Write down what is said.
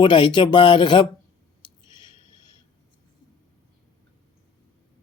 ไหนจะมานะครับ